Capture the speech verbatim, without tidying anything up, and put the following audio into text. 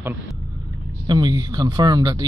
Then we confirmed that the